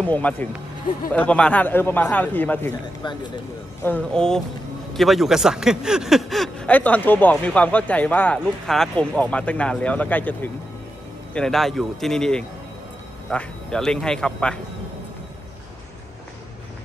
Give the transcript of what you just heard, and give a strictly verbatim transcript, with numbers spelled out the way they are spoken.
โมงมาถึง เออประมาณห้าเออประมาณห้านาทีมาถึง บ้านอยู่ในเมือง เออโอ้คิดว่าอยู่กระสัง ไอตอนโทรบอกมีความเข้าใจว่าลูกค้าคงออกมาตั้งนานแล้ว แล้วใกล้จะถึง ที่ไหนได้อยู่ที่นี่นี่เอง ไปเดี๋ยวเร่งให้ครับไป